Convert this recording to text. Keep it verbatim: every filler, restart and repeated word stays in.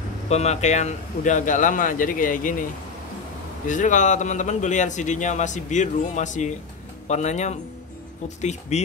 Pemakaian udah agak lama jadi kayak gini. Justru kalau teman-teman beli L C D-nya masih biru, masih warnanya putih biru.